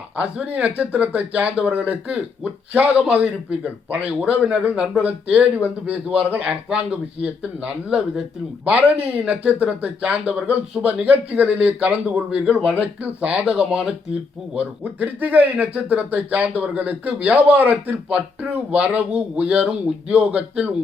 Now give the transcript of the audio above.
அஸ்வினி நட்சத்திரத்தை சார்ந்தவர்களுக்கு உற்சாகமாக இருப்பீர்கள். பழைய உறவினர்கள் நண்பர்கள் தேடி வந்து பேசுவார்கள். அரசாங்க விஷயத்தில் நல்ல விதத்தில். பரணி நட்சத்திரத்தை சார்ந்தவர்கள் சுப நிகழ்ச்சிகளிலே கலந்து கொள்வீர்கள். வழக்கில் சாதகமான தீர்ப்பு வரும். கிருத்திகை நட்சத்திரத்தை சார்ந்தவர்களுக்கு வியாபாரத்தில் பற்று வரவு உயரும். உத்தியோகத்தில்.